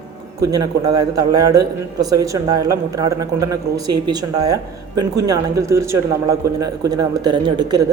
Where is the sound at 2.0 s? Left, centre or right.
Centre.